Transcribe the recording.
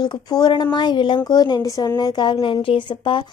பூரணமாய் விளங்கும் என்று சொன்னதுக்காக நன்றி ஏசப்பா.